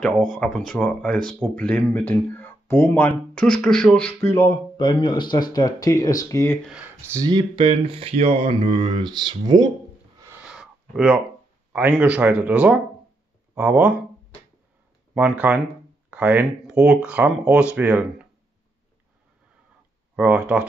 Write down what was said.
Ja, auch ab und zu als Problem mit den Bomann Tischgeschirrspüler. Bei mir ist das der TSG 7402. Ja, eingeschaltet ist er, aber man kann kein Programm auswählen. Ja, ich dachte,